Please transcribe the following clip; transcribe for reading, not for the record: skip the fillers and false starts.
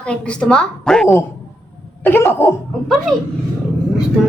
Bakit gusto mo? Oo. Lagyan mo ako. Oh, pare. Gusto mo.